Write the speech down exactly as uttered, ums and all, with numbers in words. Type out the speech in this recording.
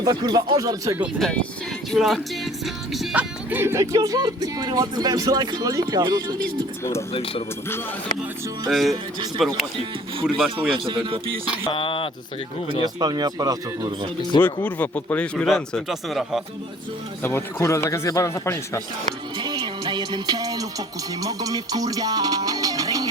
Chyba kurwa ożar czego ten. Ciula. Jakie ożarty kurwa, ty będziesz alkoholika. Dobra, zajebista robota. E, super chłopaki. Kurwa, jeszcze ujęcia tylko. A, to jest takie gówno. Nie spal mi aparatu, kurwa. Oj kurwa, podpaliliś mi ręce. Tymczasem Racha. No bo kurwa, taka zjebana zapalniczka. Na jednym celu fokus, nie mogą mnie wkurwiać.